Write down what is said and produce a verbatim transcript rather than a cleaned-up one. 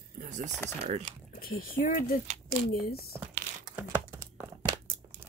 Because this is hard. Okay, here the thing is.